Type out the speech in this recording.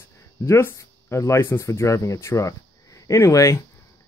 Just a license for driving a truck. Anyway,